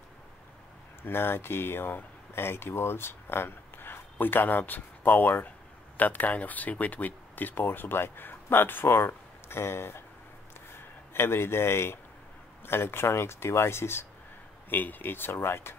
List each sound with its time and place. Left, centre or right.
1.0 s speech: left
11.1 s speech: left
14.7 s speech: left